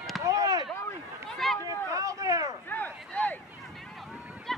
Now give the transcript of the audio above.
Owen! Can't foul there!